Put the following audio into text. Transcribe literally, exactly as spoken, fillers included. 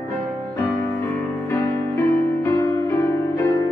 (no speech)